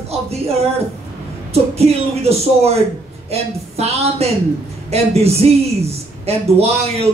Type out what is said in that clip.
Of the earth to kill with the sword and famine and disease and wild.